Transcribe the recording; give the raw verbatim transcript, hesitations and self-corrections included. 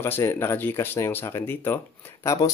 Kasi naka-GCash na yung sa akin dito. Tapos,